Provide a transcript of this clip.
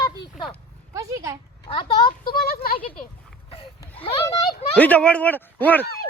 इकडं. कशी काय? आता तुम्हालाच माहिती ते. नाही, नाही, नाही. इथं वड वड वड.